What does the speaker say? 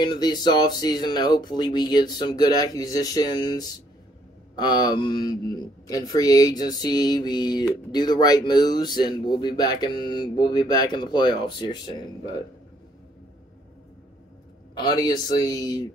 Into this offseason, hopefully we get some good acquisitions in free agency. We do the right moves, and we'll be back in the playoffs here soon. But obviously,